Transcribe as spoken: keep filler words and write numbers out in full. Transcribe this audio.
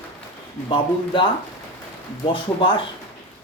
বাবুলদা বসবাস।